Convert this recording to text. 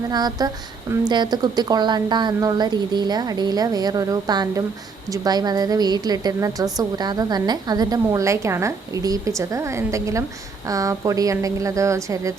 അതിനകത്ത് ദേഹത്ത് കുത്തിക്കൊള്ളണ്ട എന്നുള്ള രീതിയിൽ അടിയിൽ വേറൊരു പാൻറ്റും ജുബായും, അതായത് വീട്ടിലിട്ടിരുന്ന ഡ്രസ്സ് ഊരാതെ തന്നെ അതിന്റെ മുകളിലേക്കാണ് ഇടിയിപ്പിച്ചത്. എന്തെങ്കിലും പൊടിയുണ്ടെങ്കിൽ അത് ശരീരത്തിൽ.